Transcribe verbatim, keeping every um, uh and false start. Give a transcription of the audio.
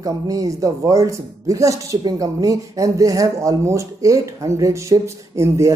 Company is the world's biggest shipping company and they have almost eight hundred ships in their